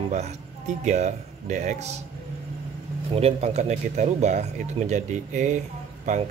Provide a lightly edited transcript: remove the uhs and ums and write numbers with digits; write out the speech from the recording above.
3 dx. Kemudian pangkatnya kita rubah itu menjadi E pangkat.